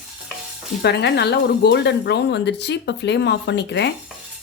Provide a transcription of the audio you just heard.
இப்போ பாருங்க, நல்லா ஒரு கோல்டன் ப்ரௌன் வந்துருச்சு. இப்போ ஃப்ளேம் ஆஃப் பண்ணிக்கிறேன்.